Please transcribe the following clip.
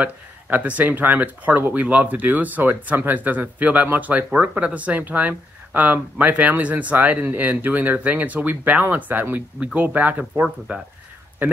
But at the same time, it's part of what we love to do. So it sometimes doesn't feel that much like work, but at the same time, my family's inside and doing their thing. And so we balance that and we go back and forth with that. And